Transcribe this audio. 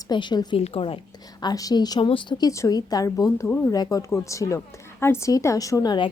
Special feel করায়। আর সেই সমস্ত কিছুই তার বন্ধু রেকর্ড করছিল, আর যেটা শোনার।